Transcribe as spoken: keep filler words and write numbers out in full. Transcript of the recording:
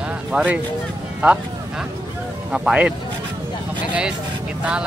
Mari. Hah? Hah? Ngapain? Oke guys, kita